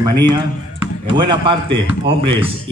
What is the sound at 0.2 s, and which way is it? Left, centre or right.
A man's voice, centre.